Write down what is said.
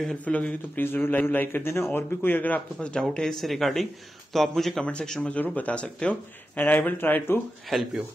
Helpful लगेगी तो please जरूर लाइक कर देना। और भी कोई अगर आपके पास डाउट है इससे रिगार्डिंग तो आप मुझे कमेंट सेक्शन में जरूर बता सकते हो and I will try to help you.